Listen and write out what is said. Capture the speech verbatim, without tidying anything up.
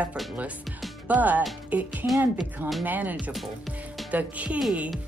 Effortless, but it can become manageable. The key